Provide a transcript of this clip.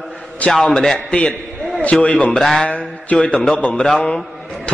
ចោរម្នាក់ទៀតជួយបំរើជួយទំនុកបំរុង។